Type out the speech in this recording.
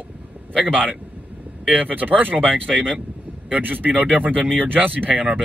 Think about it. If it's a personal bank statement, it would just be no different than me or Jesse paying our bills.